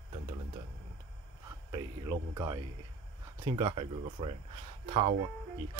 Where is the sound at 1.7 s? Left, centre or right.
Centre.